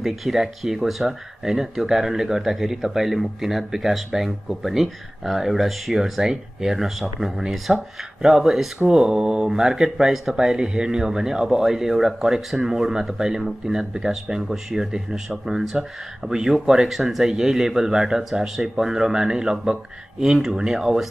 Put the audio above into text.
देखिराखिएको छ हैन। त्यो कारणले गर्दाखेरि तपाईले मुक्तिनाथ विकास ब्याङ्कको पनि एउटा सेयर चाहिँ हेर्न सक्नुहुनेछ। र अब यसको मार्केट प्राइस तपाईले हेर्ने हो भने अब अहिले एउटा करेक्सन मोडमा तपाईले मुक्तिनाथ विकास ब्याङ्कको सेयर देख्न सक्नुहुन्छ। अब यो करेक्सन चाहिँ यही लेभलबाट 415 मा नै लगभग एन्ड हुने अवस्था।